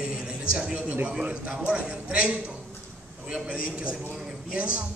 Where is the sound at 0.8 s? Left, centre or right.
Right.